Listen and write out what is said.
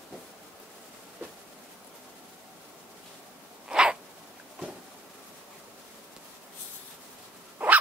(no speech)